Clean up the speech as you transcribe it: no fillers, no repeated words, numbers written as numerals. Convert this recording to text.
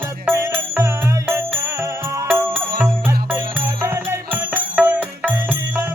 பிறந்தாய் என்ன? அத்தை மகளை மனம்.